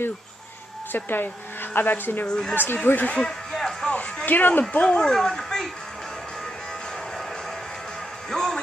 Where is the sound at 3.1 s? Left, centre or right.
Centre.